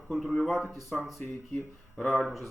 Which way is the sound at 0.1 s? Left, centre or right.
Centre.